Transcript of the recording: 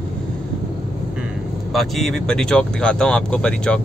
बाकी अभी परी चौक दिखाता हूँ आपको, परी चौक।